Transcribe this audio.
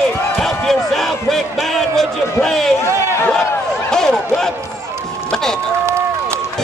Help your Southwick man, would you please? Whoops. Oh, whoops. Man.